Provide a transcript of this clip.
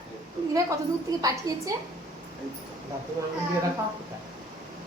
দিদিভাই কত দূর থেকে পাঠিয়েছে। তুমি আঙুল দিয়ে দেখাও।